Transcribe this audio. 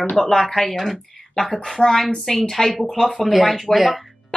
And got like a crime scene tablecloth on the range or whatever.